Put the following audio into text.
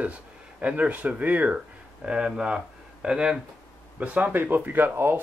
And they're severe. And then, but some people, if you got all